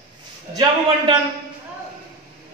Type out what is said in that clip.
जब बंटन।